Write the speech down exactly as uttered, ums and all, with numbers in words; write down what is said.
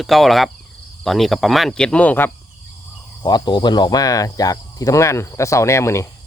เก่าแล้วครับ ตอนนี้ก็ประมาณเจ็ดโมงครับ ขอตัวเพิ่นออกมาจากที่ทำงานแต่เช้าแน่มื้อนี้